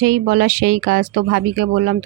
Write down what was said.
সেই বলা সেই কাজ। তো ভাবিকে বললাম।